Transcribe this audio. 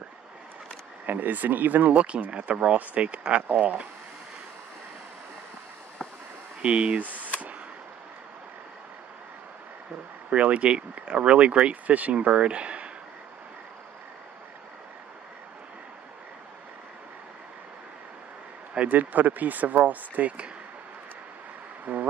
And isn't even looking at the raw steak at all. He's a really great fishing bird. I did put a piece of raw steak.